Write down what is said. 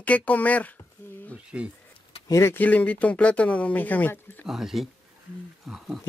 Qué comer. Pues sí. Mire, aquí le invito un plátano, don Benjamín. Ah, sí. Ajá.